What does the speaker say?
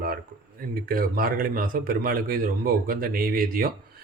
நல்லாயிருக்கும். இன்றைக்கு மார்கழி மாதம் பெருமாளுக்கு இது ரொம்ப உகந்த நெய்வேத்தியம்.